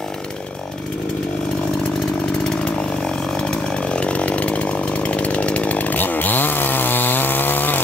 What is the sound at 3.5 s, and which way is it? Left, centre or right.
Chainsaw, left.